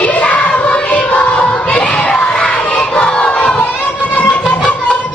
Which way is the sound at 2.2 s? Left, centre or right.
Left.